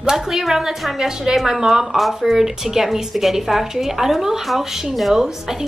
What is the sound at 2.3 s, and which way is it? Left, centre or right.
A woman's voice, centre.